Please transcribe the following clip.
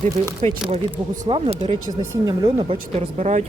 Печиво від Богуславна, до речі, з насінням льону, бачите, розбирають.